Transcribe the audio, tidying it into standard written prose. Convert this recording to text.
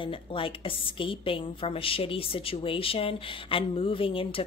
Like escaping from a shitty situation and moving into